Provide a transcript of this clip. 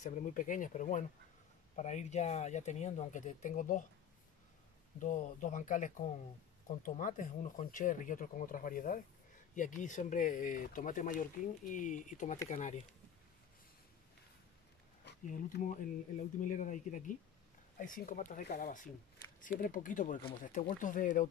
Sembré muy pequeñas, pero bueno, para ir ya teniendo, aunque tengo dos bancales con tomates, unos con cherry y otros con otras variedades. Y aquí sembré tomate mallorquín y tomate canario. Y en la última hilera de aquí hay 5 matas de calabacín. Siempre poquito, porque como este huerto es de